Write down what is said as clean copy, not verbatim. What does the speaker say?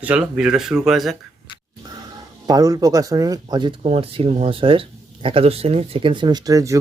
তো চলো ভিডিওটা শুরু করা যাক। পারুল প্রকাশনী অজিত কুমার শীল মহাশয়ের একাদশ শ্রেণীর সেকেন্ড সেমিস্টারের।